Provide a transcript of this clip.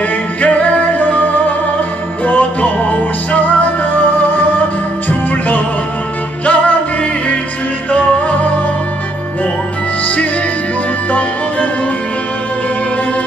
给了，我都舍得，除了让你知道我心如刀割。